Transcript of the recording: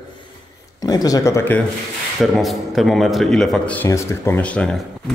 No i też jako takie termometry, ile faktycznie jest w tych pomieszczeniach.